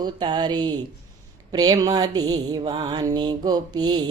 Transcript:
તારી પ્રેમ દીવાની ગોપી.